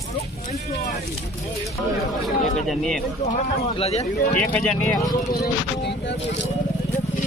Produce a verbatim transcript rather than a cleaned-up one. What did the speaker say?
એક હજાર ને એક, એક હજાર ને એક.